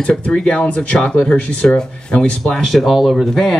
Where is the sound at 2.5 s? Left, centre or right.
Centre.